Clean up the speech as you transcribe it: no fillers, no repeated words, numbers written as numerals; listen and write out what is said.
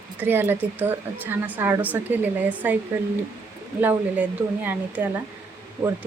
तर याला तिथं छान असा आडोसा केलेला आहे, सायकल लावलेले आहेत दोन्ही आणि त्याला वरती.